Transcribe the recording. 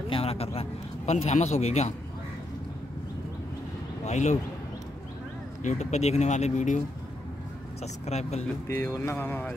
Camera कर रहा है। अपन फेमस हो गए क्या भाई लोग? यूट्यूब पे देखने वाले वीडियो सब्सक्राइब कर लो।